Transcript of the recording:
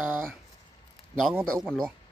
Nhỏ ngón tay út mình luôn.